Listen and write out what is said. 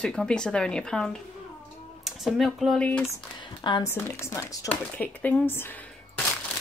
Sweet corn pizza, they're only £1. Some milk lollies and some Mix Max chocolate cake things.